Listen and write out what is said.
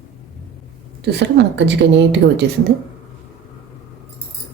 చూసారా, మనకు కజ్జికాయ నీట్గా వచ్చేసింది.